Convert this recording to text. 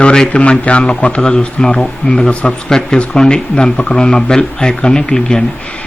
ఎవరైతే మన ఛానల్ కొత్తగా చూస్తున్నారో ముందుగా సబ్స్క్రైబ్ చేసుకోండి. దాని పక్కన ఉన్న బెల్ ఐకాన్ని క్లిక్ చేయండి.